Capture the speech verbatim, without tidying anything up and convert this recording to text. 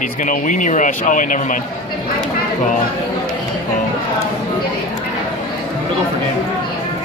He's gonna weenie rush. Oh wait, never mind. Call. Call. I'm gonna go for game.